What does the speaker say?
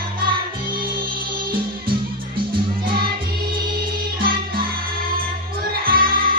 Kami. Jadikanlah Quran.